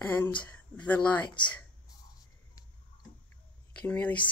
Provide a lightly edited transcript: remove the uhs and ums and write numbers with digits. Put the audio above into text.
And the light. You can really